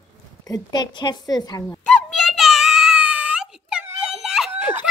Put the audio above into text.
그때 체스상은 덤벼라! 덤벼라!